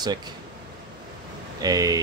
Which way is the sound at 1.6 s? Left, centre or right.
Centre.